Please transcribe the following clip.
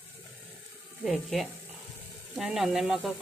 ഇതിലേക്ക് ഞാൻ 1.75.